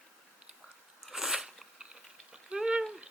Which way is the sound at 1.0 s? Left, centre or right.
Centre.